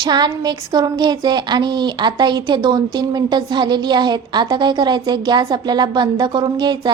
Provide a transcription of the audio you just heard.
छान मिक्स करून घ्यायचे आणि आता इथे 2-3 मिनटं झालेली आहेत. आता काय करायचे, गॅस आपल्याला बंद करून घ्यायचा.